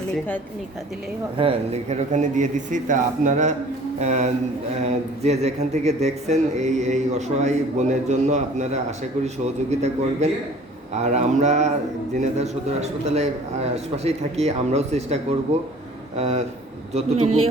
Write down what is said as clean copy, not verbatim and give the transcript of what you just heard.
লেখা লেখা দিলেই হবে। হ্যাঁ, লেখার ওখানে দিয়ে দিছি। তা আপনারা যে যেখান থেকে দেখছেন এই এই অসহায় বোনের জন্য আপনারা আশা করি সহযোগিতা করবেন। আর আমরা ঝিনাইদহ সদর হাসপাতালে আশপাশেই থাকি, আমরাও চেষ্টা করব যতটুকু। মেনলি।